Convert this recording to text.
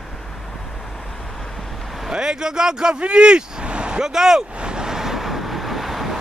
Allez, go, go, Cofidis! Go, go!